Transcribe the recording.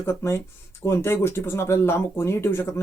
शकत नाही. कोणत्याही गोष्टीपासून आपल्याला लांब कोणीही ठेवू शकत नाही.